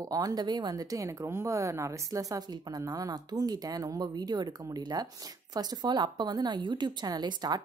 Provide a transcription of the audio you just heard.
On the வே வந்துட்டு எனக்கு ரொம்ப நான் ரெஸ்ட்லெஸ்ஸாக ஃபீல் பண்ணதுனால நான் தூங்கிட்டேன், ரொம்ப வீடியோ எடுக்க முடியல. First of all அப்போ வந்து நான் யூடியூப் சேனலே ஸ்டார்ட்